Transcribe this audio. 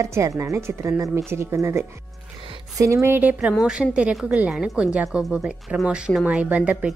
ചേർന്നാണ് ചിത്രം നിർമ്മിച്ചിരിക്കുന്നത്. സിനിമയുടെ പ്രമോഷൻ തിരക്കുകളിലാണ് കുഞ്ചാക്കോ ബോബൻ. പ്രമോഷനുമായി ബന്ധപ്പെട്ട്.